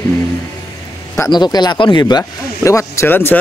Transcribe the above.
Tak nutuke lakon nggih, Mbah. Lewat jalan-jalan.